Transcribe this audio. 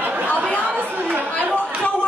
I'll be honest with you, I don't.